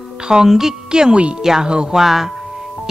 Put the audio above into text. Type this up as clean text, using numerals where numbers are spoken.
终日敬畏耶和华。